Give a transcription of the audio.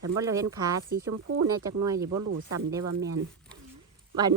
คันบ่เราเห็นขาสีชมพูแหน่จักหน่อยนี่บ่รู้ซ้ำเด้ว่าแม่น ว่า